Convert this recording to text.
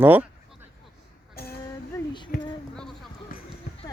No. Byliśmy.